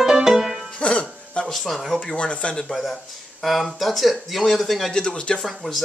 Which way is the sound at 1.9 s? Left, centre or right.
Left.